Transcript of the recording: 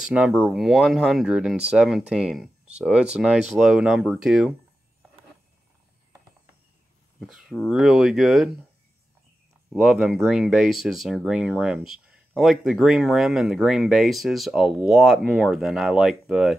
It's number 117. So it's a nice low number 2. Looks really good. Love them green bases and green rims. I like the green rim and the green bases a lot more than I like the